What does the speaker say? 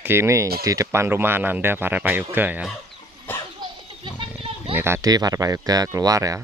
Gini di depan rumah Ananda Farel Prayoga ya. Ini tadi Farel Prayoga keluar ya.